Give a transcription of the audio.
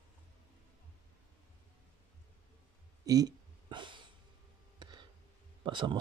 Y pasamos.